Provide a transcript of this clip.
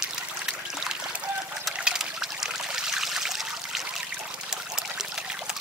(no speech)